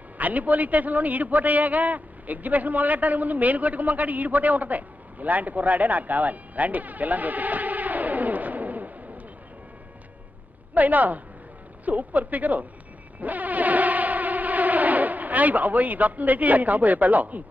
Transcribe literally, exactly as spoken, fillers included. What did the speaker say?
అన్ని police స్టేషన్లోనూ ఈడిపోటయ్యాగా exhibition మొదలెట్టడానికి ముందు main కొట్టుకు కాడ ఈడిపోటే ఉంటది. ఇలాంటి కుర్రాడే నాకు కావాలి. రండి, పిల్లని చూపిస్తా. నైనా సూపర్ ఫిగరు. అయ్ బాబోయ్, ఇది వస్తుంది. కాబోయే పెళ్ళం.